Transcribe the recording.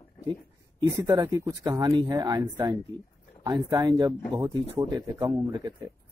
ठीक इसी तरह की कुछ कहानी है आइंस्टाइन की। आइंस्टाइन जब बहुत ही छोटे थे, कम उम्र के थे,